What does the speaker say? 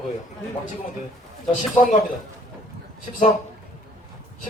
거예요. 막 찍으면 돼. 자, 13 갑니다. 13.